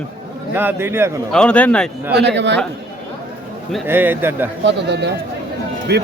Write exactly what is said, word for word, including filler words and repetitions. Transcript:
না, দেইনি এখনো। এখনো দেন নাই? এই এই দাদা। কত দাদা?